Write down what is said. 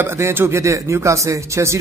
အသင်းအချို့ဖြစ်တဲ့ Newcastle, Chelsea